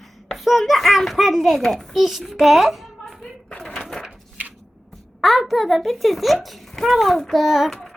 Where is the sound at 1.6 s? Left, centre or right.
Centre.